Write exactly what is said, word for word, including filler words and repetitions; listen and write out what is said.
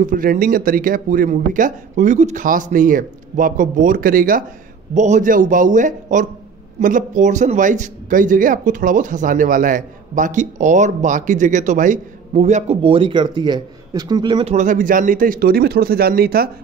जो प्रेजेंटिंग का तरीका है पूरे मूवी का वो भी कुछ खास नहीं है, वो आपको बोर करेगा, बहुत ज़्यादा उबाऊ है और मतलब पोर्शन वाइज कई जगह आपको थोड़ा बहुत हंसाने वाला है। बाकी और बाकी जगह तो भाई मूवी आपको बोर ही करती है। स्क्रीन प्ले में थोड़ा सा भी जान नहीं था, स्टोरी में थोड़ा सा जान नहीं था।